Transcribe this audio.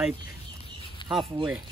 Like halfway.